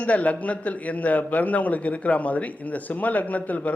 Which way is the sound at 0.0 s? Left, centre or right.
Left.